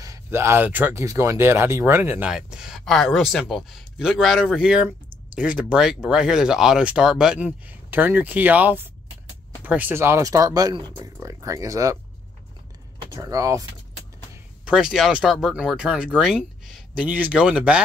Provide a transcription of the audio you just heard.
The truck keeps going dead. How do you run it at night? All right, real simple. If you look right over here, here's the brake, but right here there's an auto start button. Turn your key off. Press this auto start button. Crank this up. Turn it off. Press the auto start button where it turns green. Then you just go in the back.